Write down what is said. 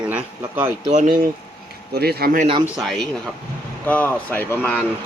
นะแล้วก็อีกตัวหนึ่งตัวที่ทำให้น้ำใสนะครับ ก็ใส่ประมาณ